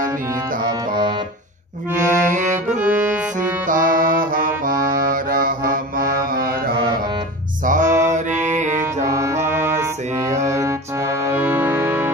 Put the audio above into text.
नी धा पा। ये गुलसिता हमारा हमारा सारे जहां से अच्छा।